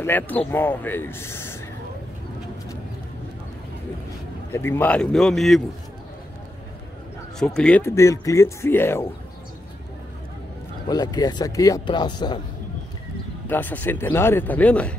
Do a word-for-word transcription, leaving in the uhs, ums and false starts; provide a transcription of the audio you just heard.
Eletromóveis. É de Mário, meu amigo. Sou cliente dele, cliente fiel. Olha aqui, essa aqui é a praça, Praça Centenária, tá vendo?